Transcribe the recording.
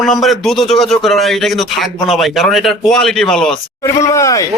নাম্বারে দ্রুত যোগাযোগ করা, এটা কিন্তু থাকবো না ভাই, কারণ এটার কোয়ালিটি ভালো আছে। শরীফুল ভাই।